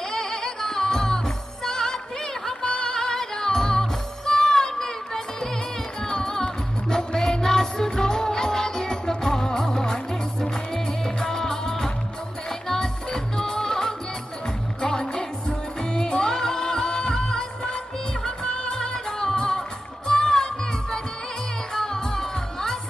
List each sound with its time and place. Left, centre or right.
0.1 s music: centre
19.0 s music: left